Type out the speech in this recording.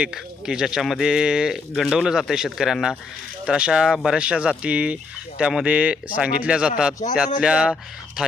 एक की ज्याच्यामध्ये गंडवलं जातं आहे शेतकऱ्यांना. तर अशा बऱ्याचशा जाती त्यामध्ये सांगितल्या जातात. त्यातल्या.